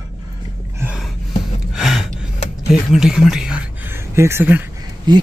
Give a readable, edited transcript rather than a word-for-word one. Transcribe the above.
एक मिनट, एक मिनट यार, एक सेकंड। ये।